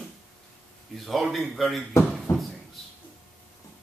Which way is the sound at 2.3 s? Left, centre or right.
Left.